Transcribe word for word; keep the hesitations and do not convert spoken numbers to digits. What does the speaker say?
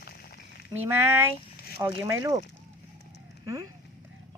มีไหมออกอีกไหมลูก หืม?